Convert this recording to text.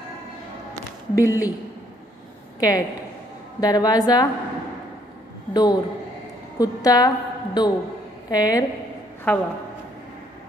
बिल्ली, कैट। दरवाज़ा, डोर। कुत्ता, डॉग। एयर, हवा।